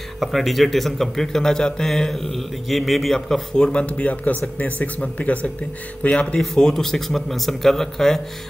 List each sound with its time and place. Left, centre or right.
0.2 s speech: centre
3.7 s speech: centre
6.4 s speech: centre